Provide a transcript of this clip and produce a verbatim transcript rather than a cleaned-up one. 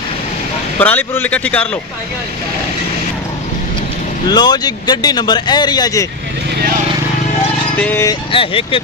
पराली परूली इकट्ठी कर लो। लो जी गड्डी नंबर ए रही जे ते ए एक।